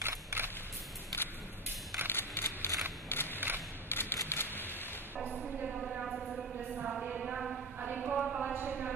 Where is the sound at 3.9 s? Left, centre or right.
Left.